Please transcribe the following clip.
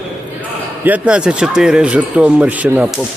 15-4 Житомирщина.